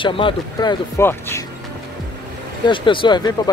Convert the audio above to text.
Chamado Praia do Forte. E as pessoas vêm para